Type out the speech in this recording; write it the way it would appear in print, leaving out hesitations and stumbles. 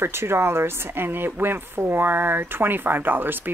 For $2, and it went for $25.